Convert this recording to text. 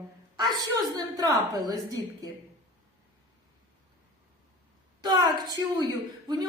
А що з ним трапилось, дітки? Так, чую, у нього.